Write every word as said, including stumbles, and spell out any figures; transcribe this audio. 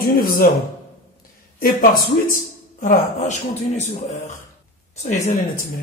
Continue في zéro et par suite راه h continue sur R. صحيح، سالينا التمرين.